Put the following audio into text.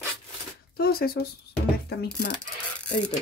Todos esos son de esta misma editorial.